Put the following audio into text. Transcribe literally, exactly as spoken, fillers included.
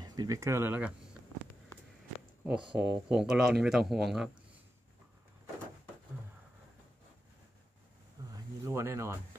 ปิดเบรกเกอร์เลยแล้วกัน โอ้โหพวงกระรอกนี้ไม่ต้องห่วงครับ นี่รั่วแน่นอน